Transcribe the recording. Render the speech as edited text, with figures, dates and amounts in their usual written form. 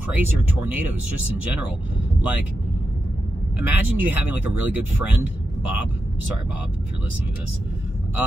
Crazy are tornadoes just in general? Like, imagine you having like a really good friend, Bob. Sorry, Bob, if you're listening to this.